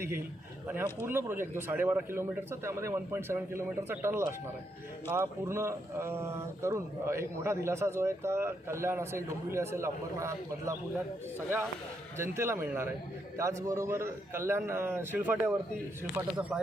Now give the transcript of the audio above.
घेईल आणि हा पूर्ण प्रोजेक्ट जो 12.5 किलोमीटरचा, त्यामध्ये 1.7 किलोमीटरचा टनल असणार आहे. हा पूर्ण करून एक मोठा दिलासा जो आहे त्या कल्याण असेल, डोंबिवली असेल, अंबरनाथ, बदलापूर या सगळ्या जनतेला मिळणार आहे. त्याचबरोबर कल्याण शिळफाट्यावरती शिळफाट्याचा फ्लाय.